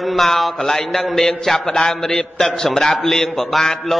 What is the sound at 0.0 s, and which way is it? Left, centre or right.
A man's voice, centre.